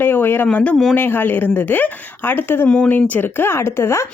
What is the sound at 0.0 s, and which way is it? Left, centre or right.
Speech, left.